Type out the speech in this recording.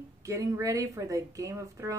Getting ready for the Game of Thrones.